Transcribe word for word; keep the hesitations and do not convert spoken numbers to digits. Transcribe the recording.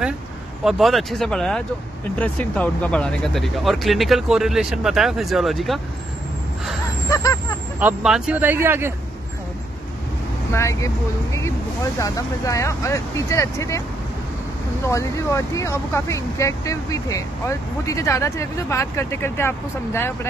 और बहुत अच्छे से पढ़ाया, जो इंटरेस्टिंग था उनका पढ़ाने का तरीका, और क्लिनिकल कोरिलेशन बताया फिजियोलॉजी का। अब मानसी बताएगी आगे। मैं ये बोलूँगी कि बहुत ज़्यादा मज़ा आया और टीचर अच्छे थे, नॉलेज भी बहुत थी और वो काफ़ी इंटरेक्टिव भी थे और वो टीचर ज़्यादा अच्छे लगते जो बात करते करते आपको समझाए और पढ़ाए।